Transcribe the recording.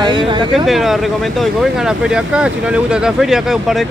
La gente nos recomendó, dijo, vengan a la feria acá, si no le gusta esta feria, acá hay un par de